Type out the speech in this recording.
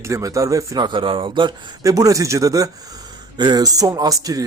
Gidemediler ve final kararı aldılar. Ve bu neticede de son askeri